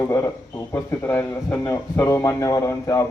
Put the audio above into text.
उपस्थित राहिलेल्या सर्व मान्यवरांचे आभार.